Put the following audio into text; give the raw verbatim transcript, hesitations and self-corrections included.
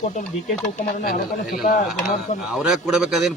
ಕೊಟ್ಟರು D K Shivakumar ಆರೋಪನ ಸ್ವತಃ ಕುಮಾರಸ್ವಾಮಿ. ಅವ್ರೇ ಕೊಡಬೇಕಾದೇನು.